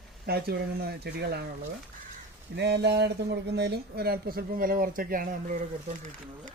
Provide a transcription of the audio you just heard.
കായ്ച്ചു തുടങ്ങുന്ന ചെടികളാണുള്ളത്. പിന്നെ എല്ലായിടത്തും കൊടുക്കുന്നതിലും ഒരല്പസ്വല്പം വില കുറച്ചൊക്കെയാണ് നമ്മളിവിടെ കൊടുത്തുകൊണ്ടിരിക്കുന്നത്.